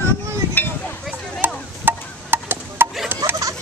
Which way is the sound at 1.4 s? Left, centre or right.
Right.